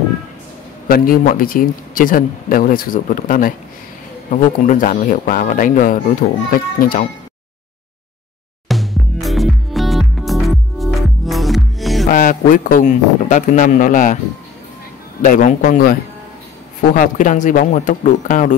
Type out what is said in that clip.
Gần như mọi vị trí trên sân đều có thể sử dụng được động tác này. Nó vô cùng đơn giản và hiệu quả và đánh lừa đối thủ một cách nhanh chóng. Và cuối cùng, động tác thứ năm đó là đẩy bóng qua người. Phù hợp khi đang di bóng ở tốc độ cao, đối.